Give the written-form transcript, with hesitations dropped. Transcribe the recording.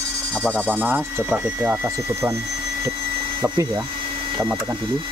Apakah panas? Coba kita kasih beban lebih ya. Kita matikan dulu.